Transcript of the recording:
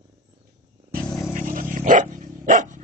(no speech)